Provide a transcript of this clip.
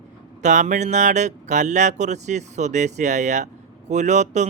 തമിഴ്നാട് കല്ലാക്കുറിച്ചി സ്വദേശിയായ കുലോത്തുങ്കൽ.